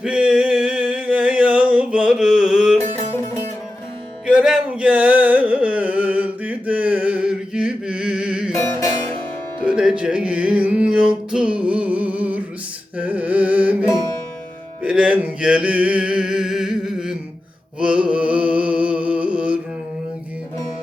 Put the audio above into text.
Pire yalvarır, görem geldi der gibi. Döneceğin yoktur senin, bir engelin var gibi.